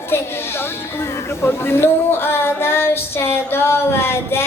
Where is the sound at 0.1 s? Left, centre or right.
Left.